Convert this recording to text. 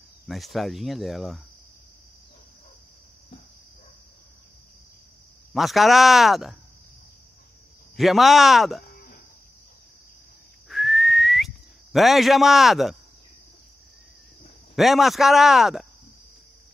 Na estradinha dela, ó. Mascarada! Gemada! Vem, gemada! Vem, mascarada!